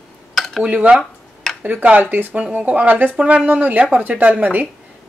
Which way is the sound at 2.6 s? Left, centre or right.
Right.